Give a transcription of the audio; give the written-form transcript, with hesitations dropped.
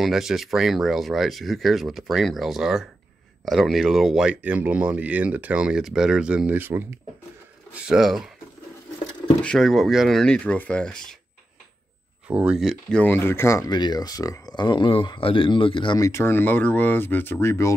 That's just frame rails, right? So who cares what the frame rails are? I don't need a little white emblem on the end to tell me it's better than this one. So, I'll show you what we got underneath real fast before we get going to the comp video. So, I don't know. I didn't look at how many turn the motor was, but it's a rebuild.